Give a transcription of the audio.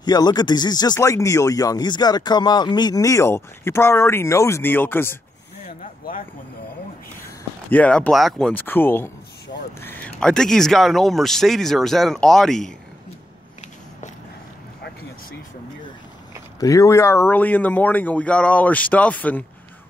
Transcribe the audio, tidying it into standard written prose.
Yeah, look at these. He's just like Neil Young. He's got to come out and meet Neil. He probably already knows Neil because... Man, that black one, though. I want Yeah, that black one's cool. Sharp. I think he's got an old Mercedes, or is that an Audi? I can't see from here. But here we are early in the morning, and we got all our stuff, and